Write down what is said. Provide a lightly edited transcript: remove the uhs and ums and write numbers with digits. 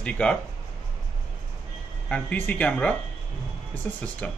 SD card, and PC camera is a system.